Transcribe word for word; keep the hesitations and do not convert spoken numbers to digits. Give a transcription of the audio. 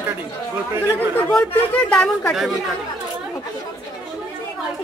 এগুলো কিন্তু গোল্ড প্লেটের ডায়মন্ড কাটিং।